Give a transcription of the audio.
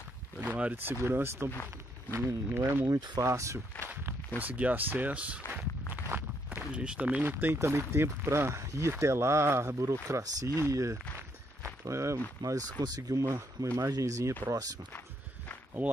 Ali é uma área de segurança, então não é muito fácil conseguir acesso. A gente também não tem tempo para ir até lá, a burocracia. Então é mais conseguir uma imagenzinha próxima. Vamos lá.